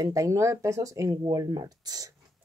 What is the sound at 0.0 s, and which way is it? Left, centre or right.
Speech, right.